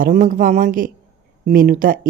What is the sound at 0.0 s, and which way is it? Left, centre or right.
Speech, right.